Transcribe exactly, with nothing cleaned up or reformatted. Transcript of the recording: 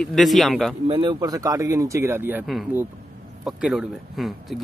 देसी आम का। मैंने ऊपर से काट के नीचे गिरा दिया है वो पक्के रोड में। तो।